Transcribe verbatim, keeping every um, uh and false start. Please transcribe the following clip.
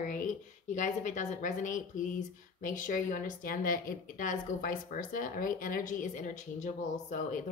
Right? You guys, if it doesn't resonate, please make sure you understand that it, it does go vice versa, all right? Energy is interchangeable, so it, the